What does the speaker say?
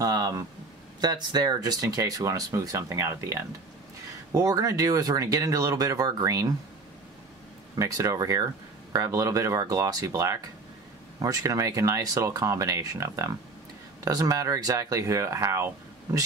That's there just in case we want to smooth something out at the end. What we're going to do is we're going to get into a little bit of our green, mix it over here, grab a little bit of our glossy black. We're just going to make a nice little combination of them. Doesn't matter exactly how. I'm just